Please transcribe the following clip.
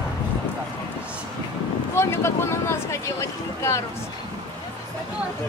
Помню, как он у нас ходил, этот Гарус.